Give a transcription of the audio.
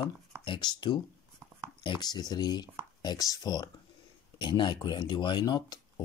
X2، X3، X4. هنا يكون عندي Y naught.